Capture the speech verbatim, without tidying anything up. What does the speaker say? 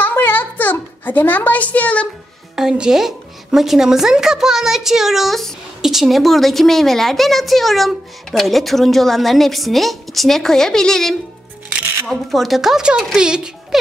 Bıraktım. Hadi hemen başlayalım. Önce makinamızın kapağını açıyoruz. İçine buradaki meyvelerden atıyorum. Böyle turuncu olanların hepsini içine koyabilirim. Ama bu portakal çok büyük.